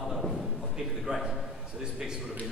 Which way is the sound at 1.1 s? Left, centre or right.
Right.